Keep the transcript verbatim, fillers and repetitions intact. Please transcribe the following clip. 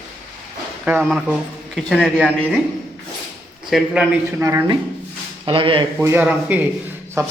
ఇక్కడ మనకు kitchen area అనేది సెల్ఫ్లు అన్నీ ఇచ్చున్నారండి. అలాగే పూజారంకి. సబ్.